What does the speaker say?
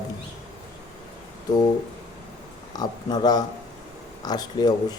তো আপনারা আসলে অবশ্যই।